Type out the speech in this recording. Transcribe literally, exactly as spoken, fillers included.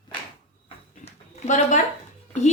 बरोबर. ही.